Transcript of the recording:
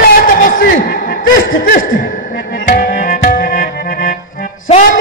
तपस्वी, तिष्ठ तिष्ठ।